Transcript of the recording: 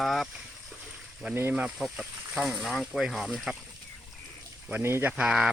บ วันนี้มาพบกับช่องน้องกล้วยหอมนะครับ วันนี้จะพา